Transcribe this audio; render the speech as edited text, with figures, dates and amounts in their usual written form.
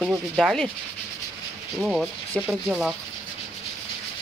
Не увидали? Ну вот, все при делах.